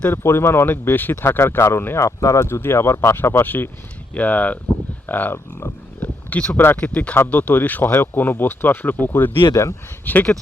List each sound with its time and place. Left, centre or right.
0.1 s speech: left
2.0 s speech: left